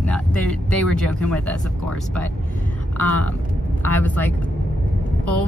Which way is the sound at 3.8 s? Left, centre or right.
Centre.